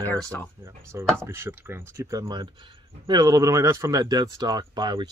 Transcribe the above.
Aerosol. Yeah, so it has to be shipped grounds. Keep that in mind. Made a little bit of money. That's from that dead stock buy we